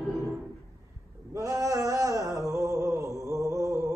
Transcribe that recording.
My